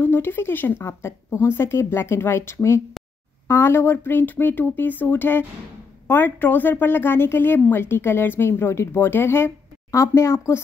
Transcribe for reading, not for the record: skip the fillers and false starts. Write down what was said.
Notification आप तक पहुंच सके। Black and white में all over print में 2 पीस सूट है और ट्राउज़र पर लगाने के लिए मल्टी कलर्स में एम्ब्रॉयडर्ड बॉर्डर है। अब मैं आपको।